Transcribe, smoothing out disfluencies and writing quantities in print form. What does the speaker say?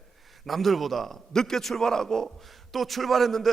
남들보다 늦게 출발하고 또 출발했는데.